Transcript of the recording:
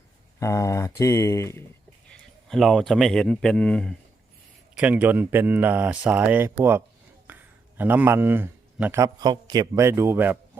ที่ เราจะไม่เห็นเป็น เครื่องยนต์เป็นสายพวก น้ำมันนะครับเขาเก็บไว้ดูแบบ